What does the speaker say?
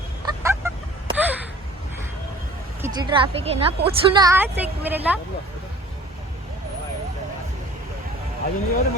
किती ट्रॅफिक आहे ना, पोचू ना आज एकविरेला. अजून.